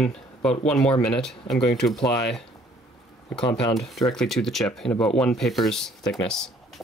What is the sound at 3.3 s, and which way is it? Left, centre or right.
Speech, centre.